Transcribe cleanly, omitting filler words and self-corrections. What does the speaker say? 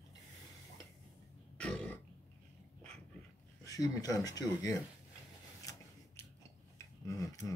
Excuse me times two again.